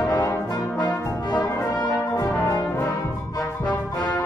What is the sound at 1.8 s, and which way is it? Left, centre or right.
Brass instrument, left.